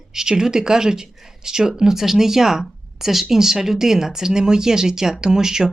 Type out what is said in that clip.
Що люди кажуть, що ну це ж не я, це ж інша людина, це ж не моє життя, тому що.